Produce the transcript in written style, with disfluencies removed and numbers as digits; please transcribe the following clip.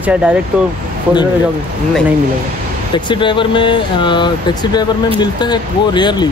चाहे डायरेक्ट तो four wheeler का जॉब नहीं मिलेगा। टैक्सी ड्राइवर में मिलता है वो रेयरली।